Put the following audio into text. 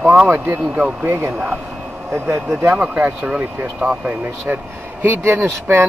Obama didn't go big enough. The Democrats are really pissed off at him. They said he didn't spend